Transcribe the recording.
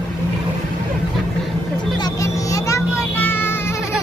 তোকে নিয়ে যাবো না।